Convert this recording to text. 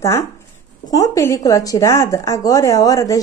tá? Com a película tirada, agora é a hora da